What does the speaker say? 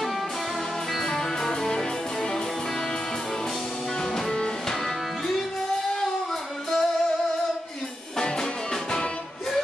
You know I love you.